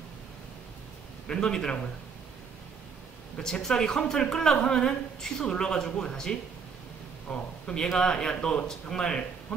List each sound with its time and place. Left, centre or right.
1.2 s a woman's voice: centre
3.3 s a woman's voice: centre
7.2 s a sound: left
7.7 s a woman's voice: centre